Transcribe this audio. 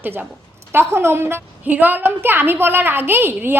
যাব। তখন ওমরা হিরো আলমকে আমি বলার আগেই রিয়া।